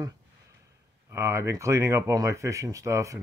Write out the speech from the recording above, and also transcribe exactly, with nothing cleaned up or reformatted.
Uh, I've been cleaning up all my fishing stuff and